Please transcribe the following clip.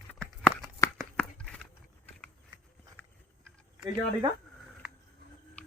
এই জায়গাটি না?